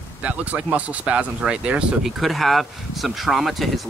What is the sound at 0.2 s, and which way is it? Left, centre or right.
Speech, centre.